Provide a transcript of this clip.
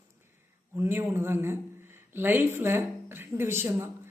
ஒன்றே ஒன்று தாங்க, லைஃப்பில் ரெண்டு விஷயந்தான்.